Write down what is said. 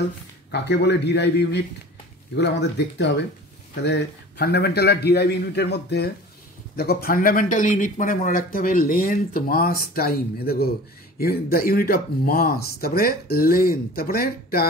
কাকে বলে derive unit, এগুলো আমাদের দেখতে হবে। তাহলে ফান্ডামেন্টাল আর ডিরাইভ ইউনিটের মধ্যে দেখো, ফান্ডামেন্টাল ইউনিট মানে মনে রাখতে হবে লেন্থ, মাস, টাইম। এ দেখো, the unit of mass, তারপরে লেন্থ, তারপরে।